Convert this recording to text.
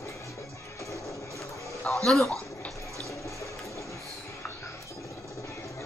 No, no.